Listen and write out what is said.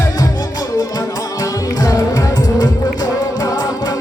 గురువరా. కరుణ చూపుతో.